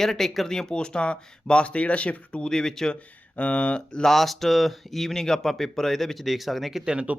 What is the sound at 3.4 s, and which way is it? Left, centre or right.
Speech, left.